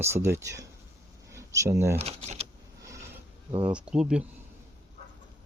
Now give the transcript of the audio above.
Сидить ще не в клубі.